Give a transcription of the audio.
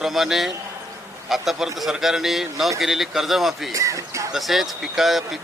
प्रमाणे आतापर्यंत सरकारने न केलेली कर्जमाफी तसेच.